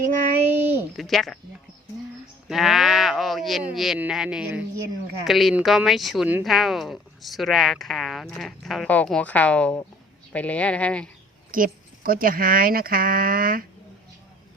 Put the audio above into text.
ยังไง ตุจักอะนะออกเย็นๆนะคะนี่ เย็นๆค่ะ กลิ่นก็ไม่ฉุนเท่าสุราขาวนะคะเท่าพอกหัวเข่าไปแล้วนะคะ เจ็บก็จะหายนะคะ